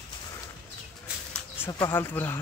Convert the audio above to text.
सबका हालत बुरा।